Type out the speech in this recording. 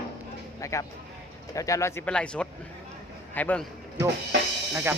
นะครับ เดี๋ยวอาจารย์ลอยสิไปไลฟ์สด ให้เบิ่งอยู่ นะครับ